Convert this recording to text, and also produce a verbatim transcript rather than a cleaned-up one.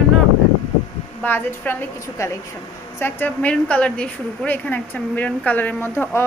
জন্য budget friendly কিছু collection. So একটা মেরুন কালার দিয়ে শুরু করে, এখানে একটা মেরুন কালারের মধ্যে।